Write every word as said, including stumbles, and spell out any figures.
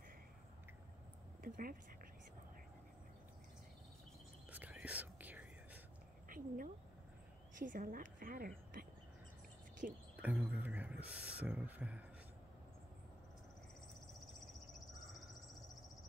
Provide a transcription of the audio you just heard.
The rabbit's actually smaller than it was. This guy is so curious. I know. She's a lot fatter, but it's cute. I know the other rabbit is so fast.